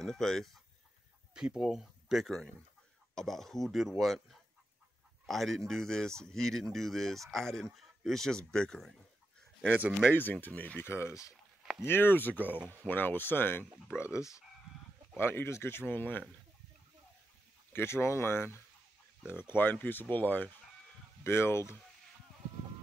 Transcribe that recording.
In the faith, people bickering about who did what. I didn't do this, he didn't do this, I didn't. It's just bickering. And it's amazing to me because years ago when I was saying, brothers, why don't you just get your own land? Get your own land, live a quiet and peaceable life, build.